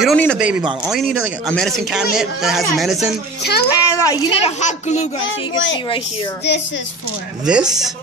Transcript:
You don't need a baby bottle. All you need is like a medicine cabinet that has medicine. And you need a hot glue gun so you can see right here. This is for. This?